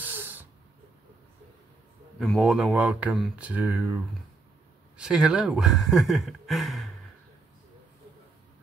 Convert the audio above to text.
You're more than welcome to say hello.